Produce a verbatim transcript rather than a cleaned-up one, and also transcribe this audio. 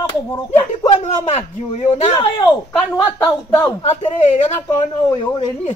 Kũgũrũka. Niĩ ndikuona wa mangi ũyũ na Ti ũyũ. Kanua tau tau. Atĩrĩrĩ, onakorwo no ũyũ rĩ, niĩ.